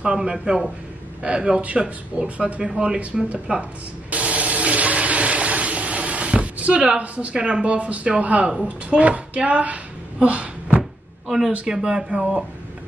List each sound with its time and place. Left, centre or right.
0.0 s a woman's voice: right
3.1 s speech: centre
4.1 s toilet flush: right
7.0 s a woman's voice: right
7.3 s speech: right
7.6 s a woman's voice: right
10.8 s a sound: centre
11.6 s speech: centre